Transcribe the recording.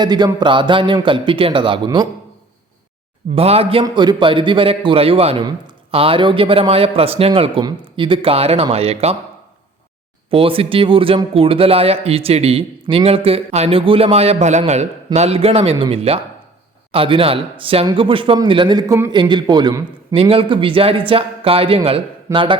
അധികം പ്രാധാന്യം കൽപ്പിക്കേണ്ടതാകുന്നു. ഭാഗ്യം ഒരു പരിധിവരെ കുറയുവാനും ആരോഗ്യപരമായ പ്രശ്നങ്ങൾക്കും ഇത് കാരണമായേക്കാം. പോസിറ്റീവ് ഊർജം കൂടുതലായ ഈ ചെടി നിങ്ങൾക്ക് അനുകൂലമായ ഫലങ്ങൾ നൽകണമെന്നുമില്ല. അതിനാൽ ശംഖുപുഷ്പം നിലനിൽക്കും എങ്കിൽ പോലും നിങ്ങൾക്ക് വിചാരിച്ച കാര്യങ്ങൾ നട.